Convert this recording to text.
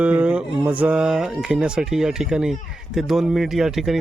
मजा घेण्यासाठी या ठिकाणी ते 2 मिनिट या ठिकाणी.